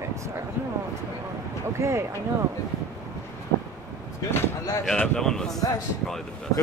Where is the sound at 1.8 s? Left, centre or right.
Right.